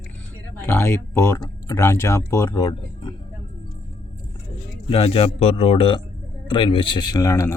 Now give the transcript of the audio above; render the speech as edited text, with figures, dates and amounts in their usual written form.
Raipur Rajapur road, Rajapur road railway സ്റ്റേഷനിലാണ്.